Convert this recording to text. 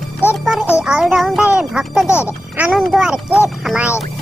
এরপর এই অলরাউন্ডারের ভক্তদের আনন্দ আর কে থামায়।